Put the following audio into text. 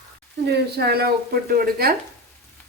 ഒരു ശകലം ഉപ്പിട്ട് കൊടുക്കാം.